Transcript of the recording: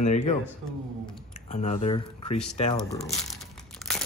And there you go. Another Cristal Girl.